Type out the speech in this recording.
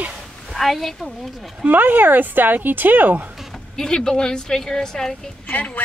I need balloons to make my hair is staticky too. You need balloons to make your hair staticky?